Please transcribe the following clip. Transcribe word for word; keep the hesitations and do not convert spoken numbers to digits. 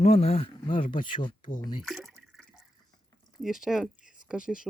На наш бачок повний. І ще скажи, що.